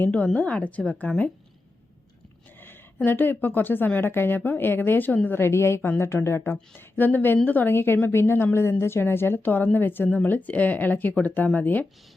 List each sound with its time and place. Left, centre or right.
0.0 s speech: left
2.6 s a woman's voice: left
5.4 s a woman's voice: left